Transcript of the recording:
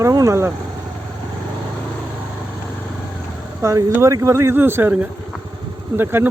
மரமும் நல்லாயிருக்கும் பாருங்க. இது வரைக்கும் வருது, இதுவும் சேருங்க. இந்த கன்று.